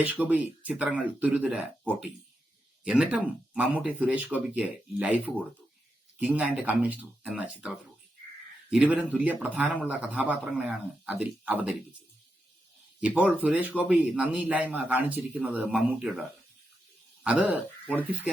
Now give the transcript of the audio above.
സുരേഷ് ഗോപി ചിത്രങ്ങൾ തുരുതുര പൊട്ടി. എന്നിട്ടും മമ്മൂട്ടി സുരേഷ് ഗോപിക്ക് ലൈഫ് കൊടുത്തു, king and commissioner എന്ന ചിത്രത്തിലൂടെ. ഇരുവരും തുല്യ പ്രധാനമുള്ള കഥാപാത്രങ്ങളെയാണ് അതിൽ അവതരിപ്പിച്ചത്. ഇപ്പോൾ സുരേഷ് ഗോപി നന്ദിയില്ലായ്മ കാണിച്ചിരിക്കുന്നത് മമ്മൂട്ടിയോടാണ്. അത് പൊളിറ്റിക്സ്.